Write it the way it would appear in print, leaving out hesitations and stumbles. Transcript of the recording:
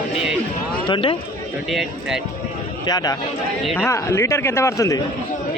20? 28 fat. ప్యాటా? లీటర్కి ఎంత పడుతుంది?